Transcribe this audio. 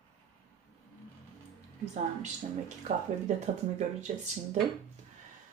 Güzelmiş demek ki kahve. Bir de tadını göreceğiz şimdi.